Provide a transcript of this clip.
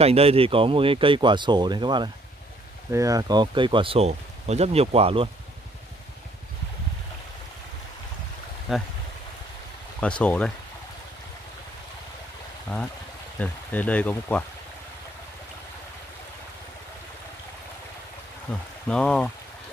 Cạnh đây thì có một cái cây quả sổ này các bạn ạ. Đây có cây quả sổ, có rất nhiều quả luôn. Đây, quả sổ đây. Đó. Đây có một quả. Nó.